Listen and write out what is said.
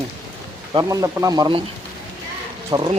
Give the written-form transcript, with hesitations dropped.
தர்மம் தப்புனா மரணம். சர்ன்னு.